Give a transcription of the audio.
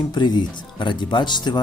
Привіт! Раді бачити вас.